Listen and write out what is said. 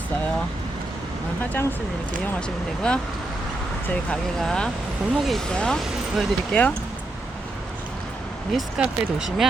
있어요. 화장실 이렇게 이용하시면 되고요. 저희 가게가 골목에 있어요. 보여드릴게요. 미스카페 도시면.